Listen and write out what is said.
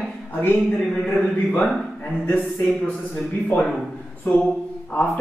Again the remainder will be 1 and this same process will be followed. So after